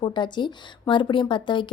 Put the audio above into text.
போட்டாச்சு. மறுபடியும் பற்ற வைக்க.